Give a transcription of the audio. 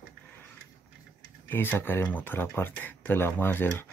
Y sacar el motor aparte. Entonces le vamos a hacer.